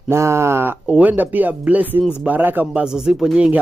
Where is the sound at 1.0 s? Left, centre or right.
Right.